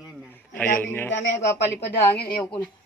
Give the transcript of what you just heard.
Ayaw niya. Dami nagpapalipad hangin. Ayaw ko na.